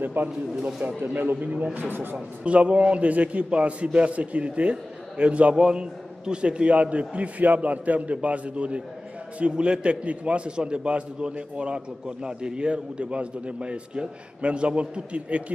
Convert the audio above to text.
Dépend de l'opérateur, mais le minimum c'est 60. Nous avons des équipes en cybersécurité et nous avons tout ce qu'il y a de plus fiable en termes de bases de données. Si vous voulez, techniquement, ce sont des bases de données Oracle qu'on a derrière ou des bases de données MySQL, mais nous avons toute une équipe.